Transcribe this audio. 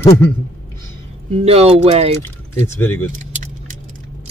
No way. It's very good.